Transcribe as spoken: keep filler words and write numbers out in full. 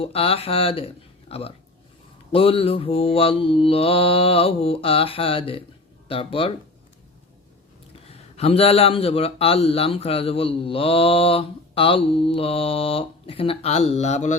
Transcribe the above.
আহাদ। আবার কুল হুয়াল্লাহু আহাদ। তারপর হামজা লাম জবর আল্লাম খারা জবর ল, আল্লাহ। এখানে আল্লাহ বলা।